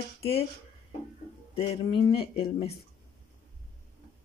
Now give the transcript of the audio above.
Que termine el mes.